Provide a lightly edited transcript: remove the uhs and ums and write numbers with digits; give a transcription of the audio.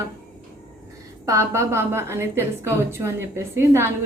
పాప బాబా అనేది తెలుసుకోవచ్చు అని చెప్పేసి దాని.